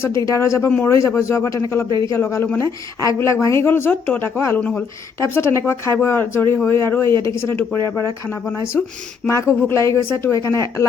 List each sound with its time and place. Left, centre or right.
0.0 s speech: left
1.9 s a man's voice: right
2.1 s speech: left
9.2 s speech: left